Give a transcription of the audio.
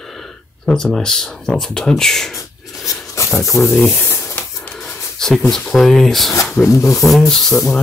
So that's a nice, thoughtful touch. Back to where the sequence of plays written both ways, so that when I